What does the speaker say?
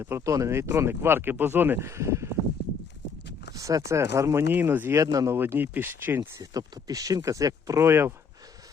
Протони, нейтрони, кварки, бозони. Все це гармонійно з'єднано в одній піщинці. Тобто піщинка — це як прояв.